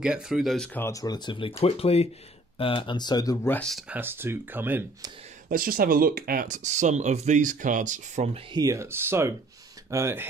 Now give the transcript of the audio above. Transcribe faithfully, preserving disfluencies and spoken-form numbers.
Get through those cards relatively quickly, uh, and so the rest has to come in. Let's just have a look at some of these cards from here. So, uh,